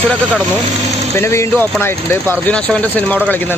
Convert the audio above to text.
ൊക്കെ കടന്നു, പിന്നെ വീണ്ടും ഓപ്പൺ ആയിട്ടുണ്ട്. ഇപ്പോൾ അർജുൻ അശോകന്റെ സിനിമ അവിടെ കളിക്കുന്നുണ്ട്.